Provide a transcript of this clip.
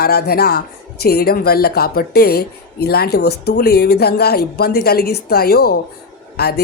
ఆరాధన చేయడం వల్ల. కాబట్టే ఇలాంటి వస్తువులు ఏ విధంగా ఇబ్బంది కలిగిస్తాయో అదే.